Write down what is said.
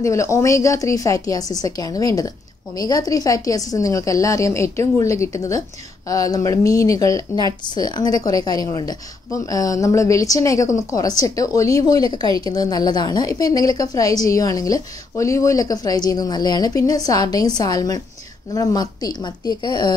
അതേപോലെ ഒമേഗ-3 fatty acids ഒക്കെയാണ് വേണ്ടത്. ഒമേഗ-3 ഫാറ്റി ആസിഡ്സ് നിങ്ങൾക്കെല്ലാം അറിയാം, ഏറ്റവും കൂടുതൽ കിട്ടുന്നത് നമ്മുടെ മീനുകൾ, നട്ട്സ്, അങ്ങനത്തെ കുറേ കാര്യങ്ങളുണ്ട്. അപ്പം നമ്മൾ വെളിച്ചെണ്ണയൊക്കെ ഒന്ന് കുറച്ചിട്ട് ഒലീവ് ഓയിലൊക്കെ കഴിക്കുന്നത് നല്ലതാണ്. ഇപ്പം എന്തെങ്കിലുമൊക്കെ ഫ്രൈ ചെയ്യുവാണെങ്കിൽ ഒലീവ് ഓയിലൊക്കെ ഫ്രൈ ചെയ്യുന്നത് നല്ലതാണ്. പിന്നെ സാർഡൈൻ, സാൽമൺ, നമ്മുടെ മത്തിയൊക്കെ.